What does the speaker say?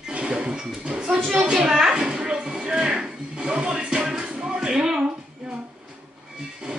Či ťa počuje. Počujete ma? Jo.